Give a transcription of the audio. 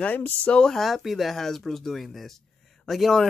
I'm so happy that Hasbro's doing this. Like, you know,